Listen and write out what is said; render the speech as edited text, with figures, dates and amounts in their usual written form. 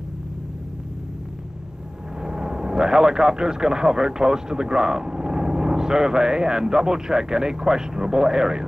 The helicopters can hover close to the ground, survey and double-check any questionable areas.